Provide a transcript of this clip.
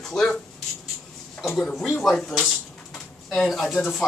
Clear? I'm going to rewrite this and identify.